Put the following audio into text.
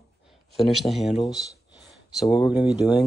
Finish the handles. So what we're going to be doing